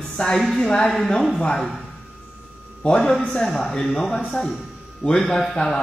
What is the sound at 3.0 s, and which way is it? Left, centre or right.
Speech, centre.